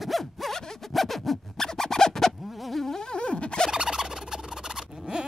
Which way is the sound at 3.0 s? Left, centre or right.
Left.